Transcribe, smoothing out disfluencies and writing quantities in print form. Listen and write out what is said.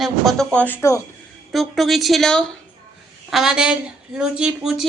কত কষ্ট। টুকটুকি ছিল আমাদের লুচি পুচি।